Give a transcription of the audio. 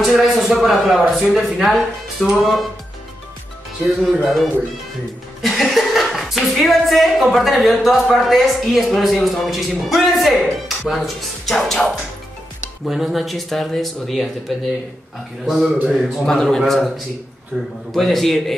Muchas gracias, Josué, por la colaboración del final. Estuvo... Sí, es muy raro, güey. Sí. Suscríbanse, compartan el video en todas partes y espero les haya gustado muchísimo. ¡Cuídense! Buenas noches. Chao, chao. Buenas noches, tardes o días, depende a qué horas. ¿Cuándo lo vean? Cuándo lo vean, sí. Sí, puedes decir...